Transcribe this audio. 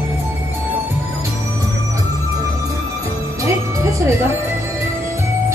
哎，开始了个。